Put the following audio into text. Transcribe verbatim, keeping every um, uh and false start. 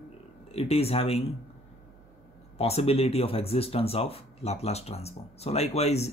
It is having possibility of existence of Laplace transform. So likewise,